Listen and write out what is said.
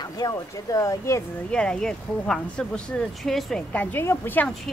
两天我觉得叶子越来越枯黄，是不是缺水？感觉又不像缺。